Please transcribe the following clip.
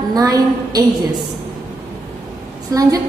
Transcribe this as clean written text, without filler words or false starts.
Nine Ages. Selanjutnya.